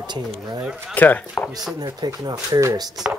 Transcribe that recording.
Team, right? Okay. You're sitting there picking off tourists.